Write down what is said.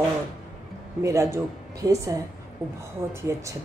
और मेरा जो फेस है वो बहुत ही अच्छा।